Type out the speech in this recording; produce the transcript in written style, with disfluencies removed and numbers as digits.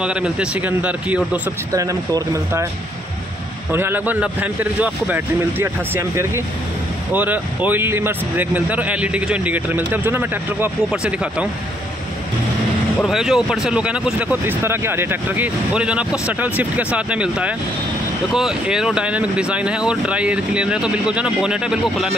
वगैरह मिलते हैं इसी के अंदर की, और 275 NM torque मिलता है। और यहाँ लगभग 90 एम्पियर की जो आपको बैटरी मिलती है, 88 एम्पियर की, और oil immerse break मिलता है और LED के जो इंडिकेटर मिलते हैं। अब जो ना मैं ट्रैक्टर को आपको ऊपर से दिखाता हूँ। और भाई जो ऊपर से लुक है ना कुछ देखो इस तरह की आ रही है ट्रैक्टर की। और ये जो ना आपको शटल शिफ्ट के साथ में मिलता है। देखो एरोडायनेमिक डिज़ाइन है और dry air cleaner है, तो बिल्कुल जो ना बोनेट है बिल्कुल खुला।